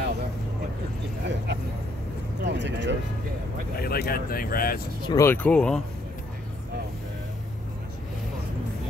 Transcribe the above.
Take a joke. How you like that thing, Raz? It's really cool, huh?